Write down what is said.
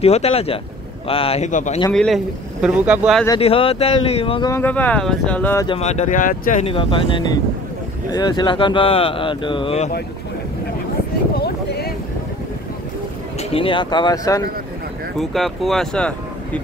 Di hotel aja. Wah, ini bapaknya milih berbuka puasa di hotel nih. Monggo monggo Pak. Masya Allah, jemaah dari Aceh nih bapaknya nih. Ayo silahkan Pak. Aduh. Ini ya kawasan buka puasa di